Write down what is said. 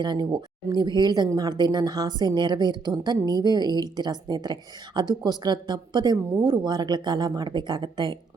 ನೀವು. ನೀವು ಹೇಳ್ದಂಗೆ ಮಾಡಿದೆ, ನನ್ನ ಆಸೆ ನೆರವೇರ್ತು ಅಂತ ನೀವೇ ಹೇಳ್ತೀರಾ ಸ್ನೇಹಿತರೆ. ಅದಕ್ಕೋಸ್ಕರ ತಪ್ಪದೆ 3 ವಾರಗಳ ಕಾಲ ಮಾಡಬೇಕಾಗತ್ತೆ.